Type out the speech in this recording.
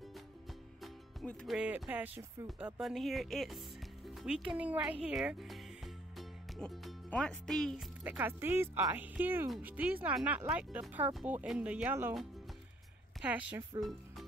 With red passion fruit up under here. It's weakening right here. Once these, because these are huge. These are not like the purple and the yellow passion fruit.